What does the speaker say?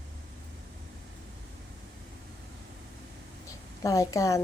รายการ